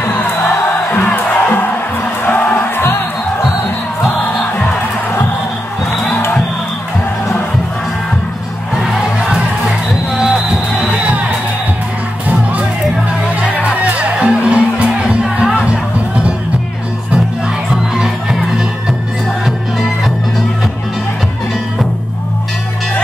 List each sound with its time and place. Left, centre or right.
0.8 s music: left
10.1 s music: centre
13.6 s music: right
17.9 s music: centre